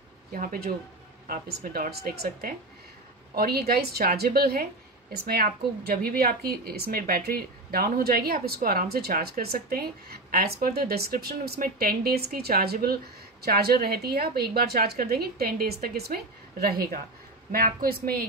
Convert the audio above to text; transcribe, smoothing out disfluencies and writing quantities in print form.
यहाँ पे जो आप इसमें डॉट्स देख सकते हैं। और ये गाइस चार्जेबल है, इसमें आपको जब भी आपकी इसमें बैटरी डाउन हो जाएगी आप इसको आराम से चार्ज कर सकते हैं। As per the description इसमें 10 डेज़ की चार्जेबल चार्जर रहती है, आप एक बार चार्ज कर देंगे 10 डेज़ तक इसमें रहेगा। मैं आपको इसमें